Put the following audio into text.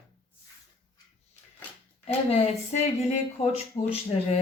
Evet sevgili Koç burçları.